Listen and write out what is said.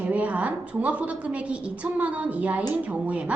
제외한 종합소득금액이 2천만 원 이하인 경우에만